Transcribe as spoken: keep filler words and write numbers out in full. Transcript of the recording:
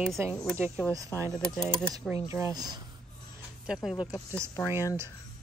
Amazing, ridiculous find of the day, this green dress. Definitely look up this brand.